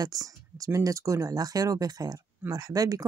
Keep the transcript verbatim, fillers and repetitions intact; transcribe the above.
نتمنى تكونوا على خير وبخير. مرحبا بكم.